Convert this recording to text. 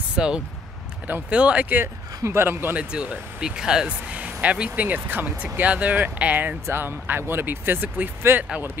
So I don't feel like it, but I'm going to do it because everything is coming together, and I want to be physically fit. I want to be